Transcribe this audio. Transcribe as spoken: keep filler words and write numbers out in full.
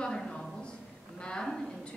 Other novels, Man in